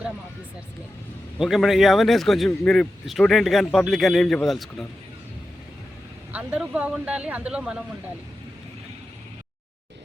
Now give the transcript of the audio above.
Programme ఆఫీసర్స్ని. Okay madam, ఈ awareness కొంచెం మీరు స్టూడెంట్ కానీ పబ్లిక్ కానీ ఏం చెప్పదలుచుకున్నారు? అందరూ బాగుండాలి, అందులో మనం ఉండాలి.